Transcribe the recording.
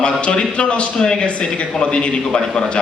আমার চরিত্র নষ্ট হয়ে গেছে, এটাকে কোনোদিনই রিকভারি করা যাবে।